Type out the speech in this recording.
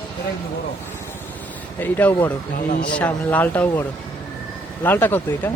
এইটাও বড়, এই লালটাও বড়। লালটা কত এটা?